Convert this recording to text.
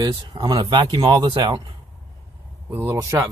Is I'm going to vacuum all this out with a little shop.